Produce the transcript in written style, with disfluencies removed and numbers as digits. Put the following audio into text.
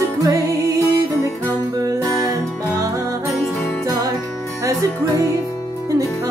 A grave in the Cumberland mines, dark as a grave in the